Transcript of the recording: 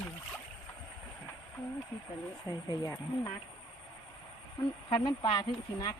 โอ้ย ที่ตะลุ ใส่กระยัง มันหนัก มันคันมันปลาถึงสิหนัก